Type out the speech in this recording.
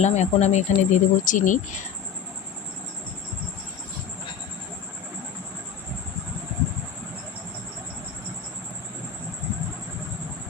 এখন আমি এখানে দিয়ে দেবো চিনি।